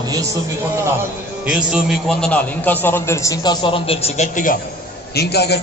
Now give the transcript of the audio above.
యేసు మీకు వందనాలు, యేసు మీకు వందనాలు. ఇంకా స్వరం తెరిచి, ఇంకా స్వరం తెరిచి, గట్టిగా, ఇంకా గట్టిగా.